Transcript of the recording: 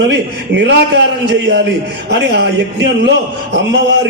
నిరాకారం చేయాలి అని ఆ యజ్ఞంలో అమ్మవారి.